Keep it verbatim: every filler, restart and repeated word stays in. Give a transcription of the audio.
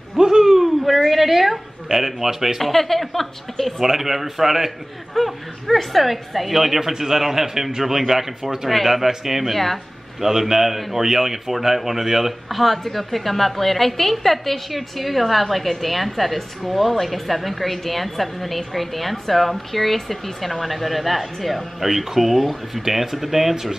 Woohoo! What are we gonna do? Edit and watch baseball. Edit and watch baseball. What I do every Friday. We're so excited. The only difference is I don't have him dribbling back and forth during right. the Diamondbacks game, and yeah. other than that, or yelling at Fortnite, one or the other. I'll have to go pick him up later. I think that this year too, he'll have like a dance at his school, like a seventh grade dance, seventh and eighth grade dance. So I'm curious if he's gonna wanna go to that too. Are you cool if you dance at the dance, or is